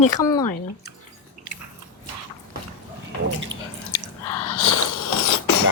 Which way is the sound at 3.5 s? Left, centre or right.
Right.